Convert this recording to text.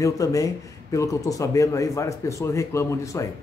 Também, pelo que eu estou sabendo aí, várias pessoas reclamam disso aí.